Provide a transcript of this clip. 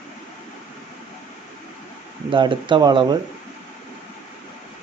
ഇത് അടുത്ത വളവ്.